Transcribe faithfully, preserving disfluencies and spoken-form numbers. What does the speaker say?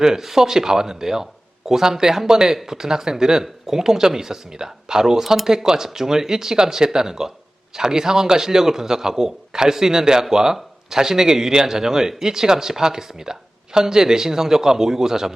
수없이 봐왔는데요. 고삼 때 한 번에 붙은 학생들은 공통점이 있었습니다. 바로 선택과 집중을 일찌감치 했다는 것. 자기 상황과 실력을 분석하고 갈 수 있는 대학과 자신에게 유리한 전형을 일찌감치 파악했습니다. 현재 내신 성적과 모의고사 점수